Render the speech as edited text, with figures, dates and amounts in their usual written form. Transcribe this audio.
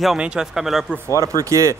Realmente vai ficar melhor por fora, porque